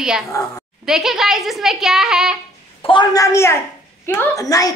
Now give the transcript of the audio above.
देखिए गाइस इसमें क्या है। खोलना नहीं है। क्यों? नहीं।